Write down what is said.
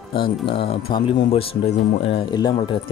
Family മെമ്പേഴ്സുണ്ട്. ഇത് എല്ലാം വളരെ.